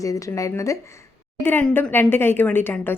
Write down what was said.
ചെയ്തിട്ടുണ്ടായിരുന്നത്. ഇത് രണ്ടും രണ്ട് കൈക്ക് വേണ്ടിയിട്ടാണ് കേട്ടോ.